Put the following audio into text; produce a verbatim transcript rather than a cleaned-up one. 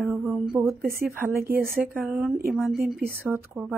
আৰু বহুত বেছি ভাল লাগি আছে, কাৰণ ইমান দিন পিছত ক'ৰবাত।